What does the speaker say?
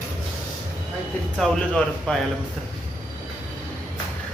काहीतरी चावलं जोरात पायाला मित्र.